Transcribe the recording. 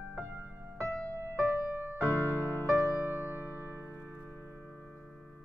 (no speech)